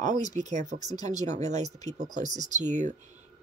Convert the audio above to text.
Always be careful, because sometimes you don't realize the people closest to you.